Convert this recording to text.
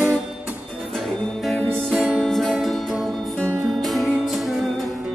Fading every second of the moment for your picture.